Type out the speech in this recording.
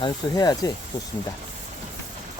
관수해야지 좋습니다.